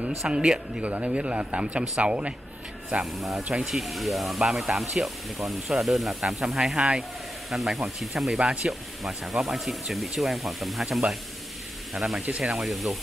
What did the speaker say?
Xăng điện thì có giá niêm yết là 860 này, giảm cho anh chị 38 triệu, thì còn suất là đơn là 822, lăn bánh khoảng 913 triệu và trả góp anh chị chuẩn bị trước em khoảng tầm 270 là lăn bánh chiếc xe ra ngoài đường rồi.